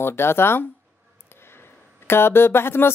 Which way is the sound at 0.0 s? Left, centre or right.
Left.